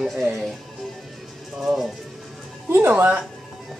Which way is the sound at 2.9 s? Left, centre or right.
Right.